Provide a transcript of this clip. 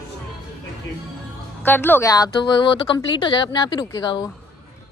कर लोगे आप तो वो तो कंप्लीट हो जाएगा, अपने आप ही रुकेगा वो।